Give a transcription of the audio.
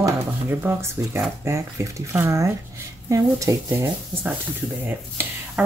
Out of 100 bucks, we got back 55, and we'll take that. It's not too, too bad.